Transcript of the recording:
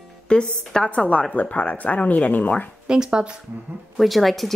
That's a lot of lip products. I don't need any more. Thanks, Bubs. Would you like to do